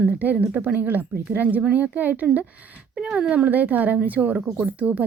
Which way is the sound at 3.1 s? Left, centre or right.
Right.